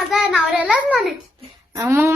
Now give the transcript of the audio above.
माझ्या नवऱ्यालाच म्हणत. मग.